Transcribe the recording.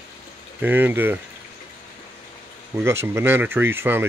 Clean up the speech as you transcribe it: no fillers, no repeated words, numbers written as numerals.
And we got some banana trees finally